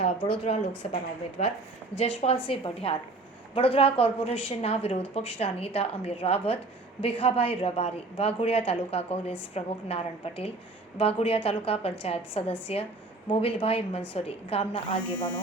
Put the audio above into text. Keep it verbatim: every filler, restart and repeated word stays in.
વડોદરા લોકસભાના ઉમેદવાર જશપાલસિંહ પઢિયાર, વડોદરા કોર્પોરેશનના વિરોધ પક્ષના નેતા અમીર રાવત, ભીખાભાઈ રબારી, વાઘોડિયા તાલુકા કોંગ્રેસ પ્રમુખ નારણ પટેલ, વાઘોડિયા તાલુકા પંચાયત સદસ્ય મોબિલભાઈ મંસૂરી, ગામના આગેવાનો.